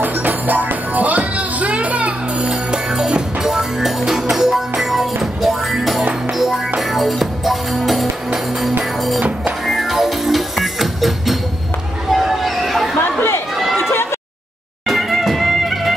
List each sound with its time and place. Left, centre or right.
0.0 s music: right
2.9 s music: centre
12.1 s a sound: centre
13.7 s run: left
14.9 s music: centre